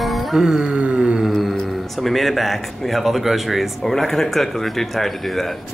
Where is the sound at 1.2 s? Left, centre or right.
Centre.